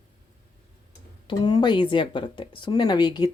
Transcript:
ತುಂಬ ಈಸಿಯಾಗಿ ಬರುತ್ತೆ. ಸುಮ್ಮನೆ ನಾವು ಈಗ.